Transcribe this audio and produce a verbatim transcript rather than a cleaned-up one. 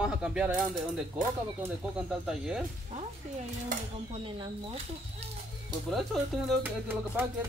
Vamos a cambiar allá donde, donde Coca, porque donde Coca está el taller. Ah, sí, ahí es donde componen las motos. Pues por eso estoy diciendo que lo que pasa es que